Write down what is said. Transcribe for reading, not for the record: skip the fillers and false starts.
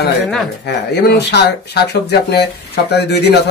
না? হ্যাঁ, এবং শাকসবজি আপনি সপ্তাহে 2 দিন অথবা।